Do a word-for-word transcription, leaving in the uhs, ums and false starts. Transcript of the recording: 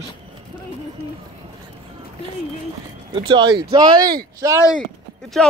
Get y'all eat. Y'all eat. Y'all eat. Get y'all.